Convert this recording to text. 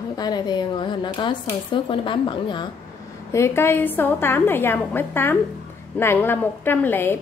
Cái cây này thì ngoại hình nó có sần xước và nó bám bẩn nhỏ. Thì cây số 8 này dài 1m8, nặng là 103.